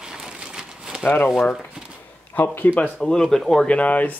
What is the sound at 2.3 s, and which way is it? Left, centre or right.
Speech, left.